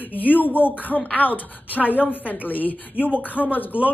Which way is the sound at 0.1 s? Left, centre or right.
Left.